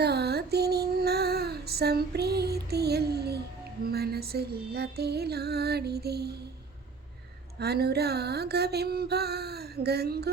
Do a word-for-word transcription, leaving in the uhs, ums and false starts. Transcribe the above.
ಗಾತಿ ನಿನ್ನ ಸಂಪ್ರೀತಿಯಲ್ಲಿ ಮನಸ್ಸೆಲ್ಲ ತೇಲಾಡಿದೆ, ಅನುರಾಗವೆಂಬ ಗಂಗು.